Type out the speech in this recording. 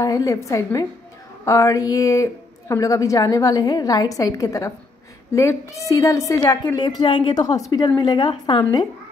है left side में, और ये हम लोग अभी जाने वाले हैं राइट साइड के तरफ। लेफ्ट सीधा से जाके लेफ्ट जाएंगे तो हॉस्पिटल मिलेगा सामने।